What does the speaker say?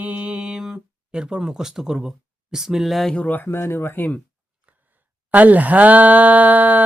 এরপর মুখস্থ করব। বিসমিল্লাহির রহমানির রহিম। আলহা।